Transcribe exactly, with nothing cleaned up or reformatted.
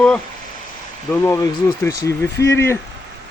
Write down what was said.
До нових зустрічей в ефірі.